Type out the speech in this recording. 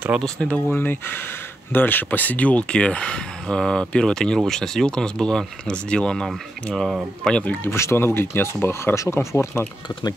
Радостный, довольный. Дальше по сиделке. Первая тренировочная сиделка у нас была сделана. Понятно, что она выглядит не особо хорошо, комфортно, как на